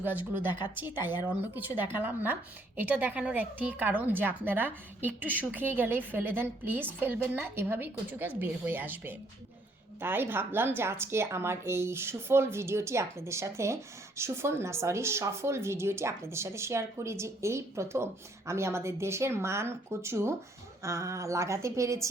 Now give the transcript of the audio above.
গাছগুলো দেখাচ্ছি, তাই আর অন্য কিছু দেখালাম না। এটা দেখানোর একটি কারণ যে আপনারা একটু শুকিয়ে গেলেই ফেলে দেন, প্লিজ ফেলবেন না, এভাবেই কচু গাছ বের হয়ে আসবে। তাই ভাবলাম যে আজকে আমার এই সুফল ভিডিওটি আপনাদের সাথে, সুফল না সরি সফল ভিডিওটি আপনাদের সাথে শেয়ার করি যে এই প্রথম আমি আমাদের দেশের মান কচু লাগাতে পেরেছি।